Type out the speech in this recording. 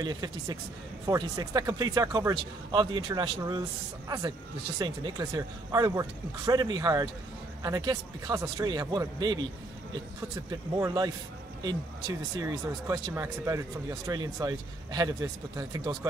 56-46. That completes our coverage of the international rules. As I was just saying to Nicholas here, Ireland worked incredibly hard, and I guess because Australia have won it, maybe it puts a bit more life into the series. There was question marks about it from the Australian side ahead of this, but I think those questions